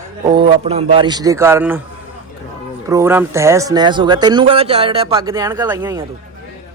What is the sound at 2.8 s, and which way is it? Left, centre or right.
Speech, centre.